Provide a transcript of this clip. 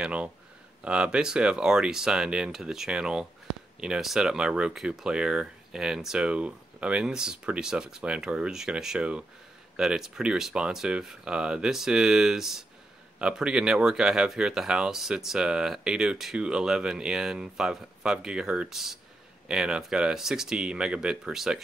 Channel. Basically, I've already signed into the channel, you know, set up my Roku player, and so, I mean, this is pretty self-explanatory. We're just going to show that it's pretty responsive. This is a pretty good network I have here at the house. It's a 802.11n, 5 gigahertz, and I've got a 60 megabit per